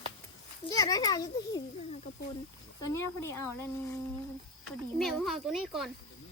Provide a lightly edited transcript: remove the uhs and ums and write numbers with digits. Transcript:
เดี๋ยวได้ชาวยุทธหินกระพุน ตัวเนี้ยพอดีเอาแล้วนี่พอดี แม่เอาตัวนี้ก่อน